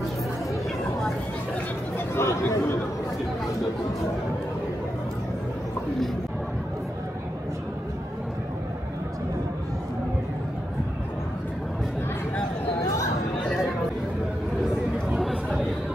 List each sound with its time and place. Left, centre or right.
2.1 s chatter: left